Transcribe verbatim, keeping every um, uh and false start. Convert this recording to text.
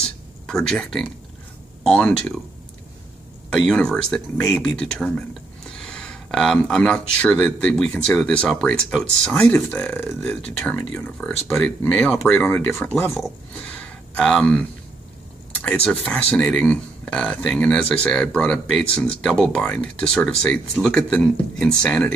Projecting onto a universe that may be determined. Um, I'm not sure that, that we can say that this operates outside of the, the determined universe, but it may operate on a different level. Um, it's a fascinating uh, thing, and as I say, I brought up Bateson's double bind to sort of say, look at the insanity.